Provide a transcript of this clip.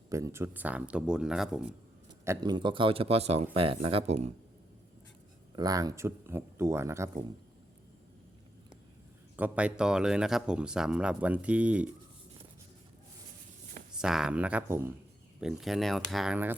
เป็นชุด 3 ตัวบนนะครับผมแอดมินก็เข้าเฉพาะ 28 นะครับผม ล่างชุด 6 ตัวนะครับผม ก็ไปต่อเลยนะครับผมสำหรับวันที่ 3 นะครับผมเป็นแค่แนวทางนะครับ